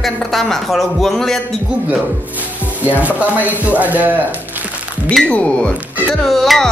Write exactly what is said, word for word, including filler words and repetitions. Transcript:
Kan pertama, kalau gua ngeliat di Google, yang pertama itu ada bihun, telur.